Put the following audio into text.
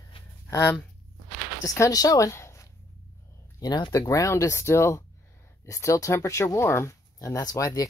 Just kind of showing, you know, the ground is still temperature warm, and that's why the